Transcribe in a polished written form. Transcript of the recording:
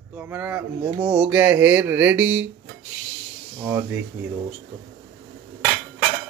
तो हमारा मोमो हो गया है रेडी। और देखिए दोस्तों।